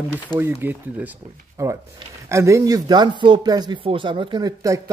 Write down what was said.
Before you get to this point. All right. And then you've done floor plans before, so I'm not going to take